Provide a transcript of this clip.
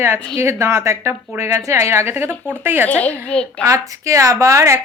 আজকে দাঁত একটা পড়ে গেছে, এর আগে থেকে তো পড়তেই আছে, আজকে আবার।